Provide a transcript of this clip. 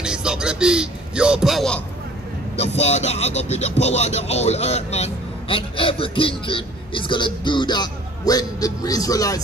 It's not going to be your power. The Father are going to be the power of the whole earth, man. And every kindred is going to do that when the Israelites.